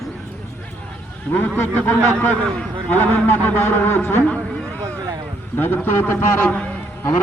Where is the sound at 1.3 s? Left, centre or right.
Left.